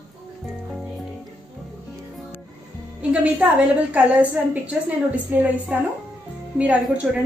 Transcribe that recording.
ఇంకా మిగతా available colours and pictures నేను డిస్ప్లేలో ఇస్తాను, మీరు అవి కూడా చూడండి.